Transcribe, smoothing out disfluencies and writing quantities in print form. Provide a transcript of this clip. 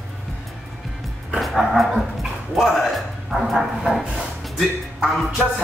What? I'm just